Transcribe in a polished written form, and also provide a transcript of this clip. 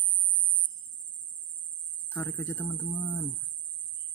Tarik aja teman-teman.